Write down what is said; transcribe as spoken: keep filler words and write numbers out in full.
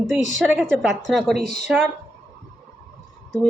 কিন্তু ঈশ্বরের কাছে প্রার্থনা করি, ঈশ্বর তুমি।